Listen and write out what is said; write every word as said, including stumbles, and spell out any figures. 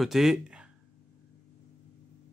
Côté.